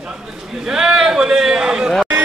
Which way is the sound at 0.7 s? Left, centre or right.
Centre.